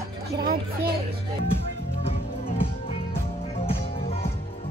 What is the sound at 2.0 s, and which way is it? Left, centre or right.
Music, left.